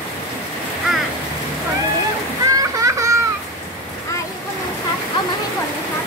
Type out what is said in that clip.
ขอดู อีกคนนึงครับ เอามาให้ก่อนเลยครับ